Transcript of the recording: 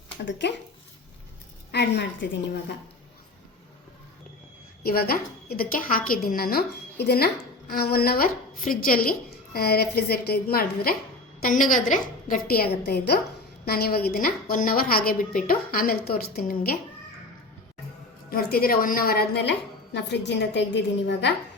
ಅದಕ್ಕೆ ಆ್ಯಡ್ ಮಾಡ್ತಿದ್ದೀನಿ ಇವಾಗ. ಇವಾಗ ಇದಕ್ಕೆ ಹಾಕಿದ್ದೀನಿ ನಾನು. ಇದನ್ನು 1 ಅವರ್ ಫ್ರಿಜ್ಜಲ್ಲಿ ರೆಫ್ರಿಜರೇಟ್ ಇದು ಮಾಡಿದ್ರೆ, ತಣ್ಣಗಾದರೆ ಗಟ್ಟಿಯಾಗುತ್ತೆ ಇದು. ನಾನು ಇವಾಗ ಇದನ್ನು 1 ಅವರ್ ಹಾಗೆ ಬಿಟ್ಬಿಟ್ಟು ಆಮೇಲೆ ತೋರಿಸ್ತೀನಿ ನಿಮಗೆ. ನೋಡ್ತಿದ್ದೀರಾ, 1 ಅವರ್ ಆದಮೇಲೆ ನಾನು ಫ್ರಿಜ್ಜಿಂದ ತೆಗೆದಿದ್ದೀನಿ ಇವಾಗ.